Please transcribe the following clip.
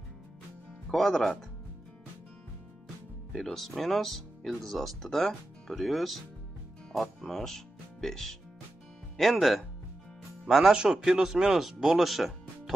kvadrat plus minus ildiz ostida 165. Endi mana shu plus minus bo'lishi.